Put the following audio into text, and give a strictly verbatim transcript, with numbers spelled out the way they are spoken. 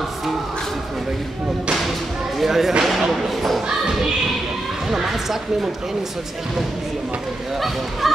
Ja, ja. Ja, normal sagt man immer, im Training soll es echt noch easier machen, ja, aber.